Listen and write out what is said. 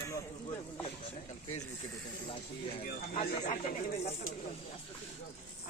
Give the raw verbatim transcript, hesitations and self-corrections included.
ফেসবুকে।